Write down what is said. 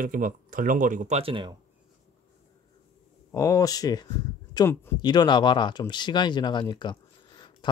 이렇게 막 덜렁거리고 빠지네요. 어씨, 좀 일어나 봐라. 좀 시간이 지나가니까.